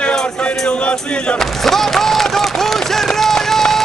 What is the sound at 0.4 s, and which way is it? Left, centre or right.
Music, left.